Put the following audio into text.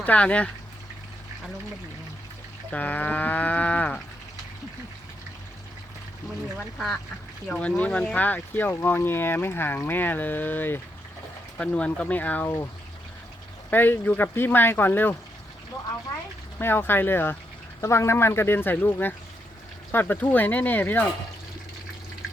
จ้าเนี่ย อารมณ์บ่ดีนะ จ้า มื้อนี้วันพระเกี่ยว วันนี้วันพระเขี้ยวงอแงไม่ห่างแม่เลยป้านวลก็ไม่เอา ไปอยู่กับพี่ไม้ก่อนเร็ว บ่เอาใคร ไม่เอาใครเลยเหรอ ระวังน้ำมันกระเด็นใส่ลูกนะ ทอดปลาทูให้แน่ๆพี่น้อง